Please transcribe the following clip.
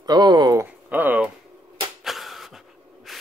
Oh, uh-oh.